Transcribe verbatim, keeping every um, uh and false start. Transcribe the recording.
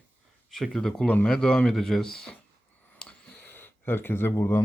Şekilde kullanmaya devam edeceğiz. Herkese buradan.